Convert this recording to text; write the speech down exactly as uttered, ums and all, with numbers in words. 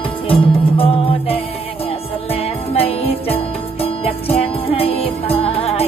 เห็นโบแดงแสลงในใจ อยากแช่งให้ตาย